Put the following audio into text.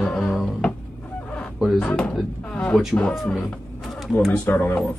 What is it? What You Want From Me. You want me to start on that one?